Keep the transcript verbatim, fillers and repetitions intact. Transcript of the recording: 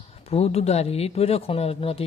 ဘူးတူတာတွေတွေးတဲ့ခွန်တော့ဒီ။